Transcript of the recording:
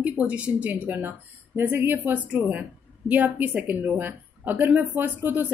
की position change करना। जैसे कि ये फर्स्ट रो है, ये आपकी सेकंड रो है। अगर मैं फर्स्ट को तो